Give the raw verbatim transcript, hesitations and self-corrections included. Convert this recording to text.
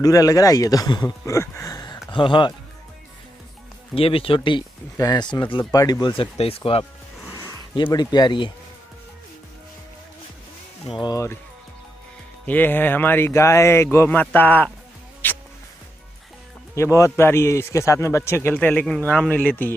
डूरा लग रहा है ये तो। और ये भी छोटी भैंस, मतलब पाड़ी बोल सकते हैं इसको आप, ये बड़ी प्यारी है। और ये है हमारी गाय गौ माता, ये बहुत प्यारी है। इसके साथ में बच्चे खेलते हैं लेकिन नाम नहीं लेती है।